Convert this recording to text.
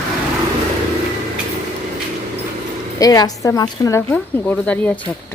এই রাস্তার মাঝখানে দেখো গরু দাঁড়িয়ে আছে একটা।